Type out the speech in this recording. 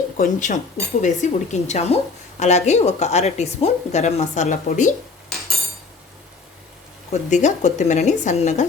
కొంచెం ఉప్పు వేసి ఉడికించాము. అలాగే ఒక అర టీ స్పూన్ గరం మసాలా పొడి, కొద్దిగా కొత్తిమీరని సన్నగా